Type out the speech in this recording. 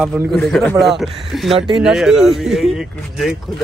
आप उनको देखे ना, बड़ा नॉटी नॉटी। ये खुद।